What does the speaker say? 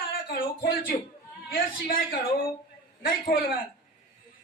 ઘડો ખોલજો, એ સિવાય ઘડો નહીં ખોલવાનો.